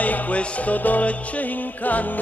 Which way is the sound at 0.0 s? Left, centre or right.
Left.